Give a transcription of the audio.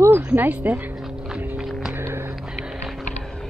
Nice དེ།